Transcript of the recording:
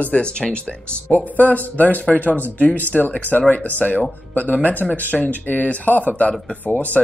Does this change things? Well, first, those photons do still accelerate the sail, but the momentum exchange is half of that of before, so